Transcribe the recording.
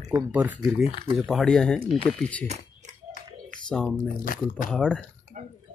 को बर्फ गिर गई। ये जो पहाड़ियाँ हैं इनके पीछे सामने बिल्कुल पहाड़।